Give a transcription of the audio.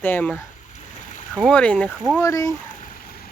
Тема. Хворий, не хворий.